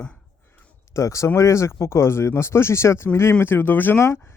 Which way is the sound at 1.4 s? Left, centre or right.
Left.